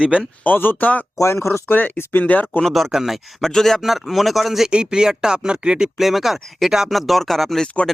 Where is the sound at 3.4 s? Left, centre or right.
Centre.